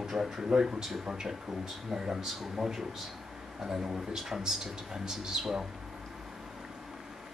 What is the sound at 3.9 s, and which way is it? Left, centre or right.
Speech, centre.